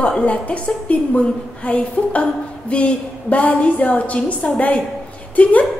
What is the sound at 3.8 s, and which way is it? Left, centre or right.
Speech, left.